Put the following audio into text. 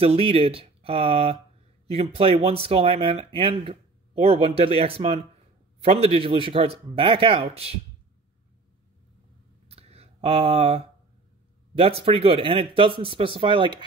deleted, you can play one SkullKnightmon and or one Deadly Examon from the Digivolution cards back out. That's pretty good. And it doesn't specify like